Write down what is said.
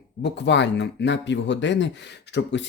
Буквально на півгодини, щоб усі